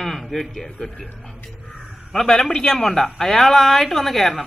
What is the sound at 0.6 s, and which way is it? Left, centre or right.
Speech, centre.